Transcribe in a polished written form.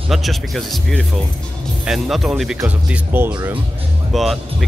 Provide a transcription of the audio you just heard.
Not just because it's beautiful, and not only because of this ballroom, but